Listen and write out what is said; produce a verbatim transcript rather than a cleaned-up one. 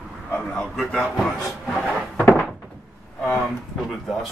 I don't know how good that was. Um, a little bit of dust.